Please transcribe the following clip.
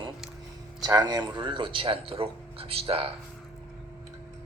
장애물을 놓지 않도록 합시다.